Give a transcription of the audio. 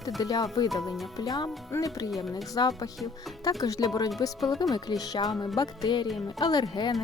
Для видалення плям, неприємних запахів, також для боротьби з пиловими кліщами, бактеріями, алергенами.